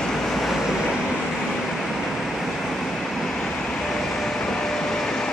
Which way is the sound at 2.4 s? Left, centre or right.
Centre.